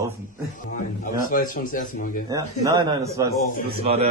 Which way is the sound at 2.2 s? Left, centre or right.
Centre.